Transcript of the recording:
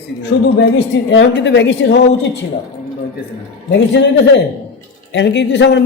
শুধু bag stitch, এখন কিন্তু ব্যাগ স্টিচ হওয়া উচিত ছিল। ব্যাগ স্টিচ হইতেছে, এখন কি হইতেছে আমার।